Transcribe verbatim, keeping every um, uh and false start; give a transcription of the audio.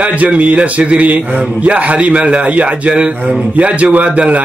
يا جميل صدري، يا حليما لا يعجل، يا جوادا لا.